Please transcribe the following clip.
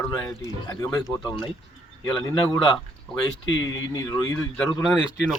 అనేవి అధికమైపోతూ ఉన్నాయి. ఇలా నిన్న కూడా ఒక ఎస్టీ ఇది జరుగుతున్నా కానీ ఎస్టీని.